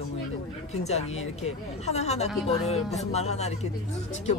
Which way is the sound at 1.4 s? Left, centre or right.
Left.